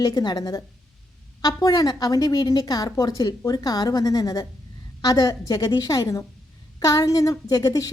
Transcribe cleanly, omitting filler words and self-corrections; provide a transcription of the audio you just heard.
നടന്നത്. അപ്പോഴാണ് അവന്റെ വീടിന്റെ കാർ പോർച്ചിൽ ഒരു കാറ് വന്ന് നിന്നത്. അത് ജഗദീഷായിരുന്നു. കാറിൽ നിന്നും ജഗദീഷ്.